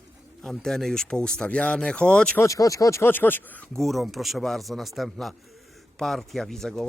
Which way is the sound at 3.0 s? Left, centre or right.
Left.